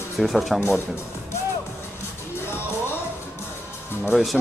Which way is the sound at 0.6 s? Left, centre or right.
Left.